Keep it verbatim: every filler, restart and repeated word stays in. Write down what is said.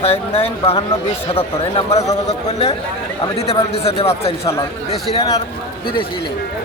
Five nine বাহান্ন বিশ সাতাত্তর, এই নাম্বারে যোগাযোগ করলে আমি দিতে পারবো দুই চারটে বাচ্চা ইনশাল্লাহ, দেশি নেন আর বিদেশি নেন।